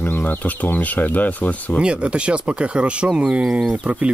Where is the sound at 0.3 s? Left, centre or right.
Left.